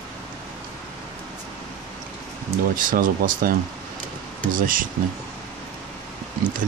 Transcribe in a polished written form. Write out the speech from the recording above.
Давайте сразу поставим защитный.